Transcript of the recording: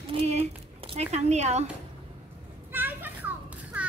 นี่ได้ครั้งเดียว ได้แค่ของค่ะ